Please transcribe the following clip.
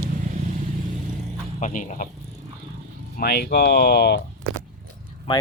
ก็นี่แหละครับ ไม้ก็